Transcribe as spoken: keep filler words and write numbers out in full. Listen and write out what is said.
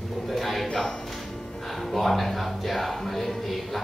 ผมดนัยกับ บอสนะครับจะมาเล่นเพลงรัก